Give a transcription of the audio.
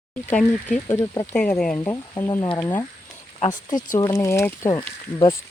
ഈ കഞ്ഞിക്ക് ഒരു പ്രത്യേകതയുണ്ട്. എന്തെന്ന് പറഞ്ഞാൽ അസ്ഥിച്ചൂടിന് ഏറ്റവും ബെസ്റ്റ്.